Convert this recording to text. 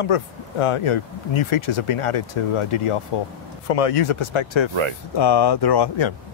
Number of new features have been added to DDR4. From a user perspective, there are